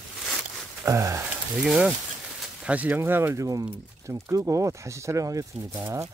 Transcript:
여기는 다시 영상을 좀 끄고 다시 촬영하겠습니다.